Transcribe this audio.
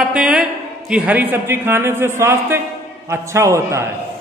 हैं कि हरी सब्जी खाने से स्वास्थ्य अच्छा होता है।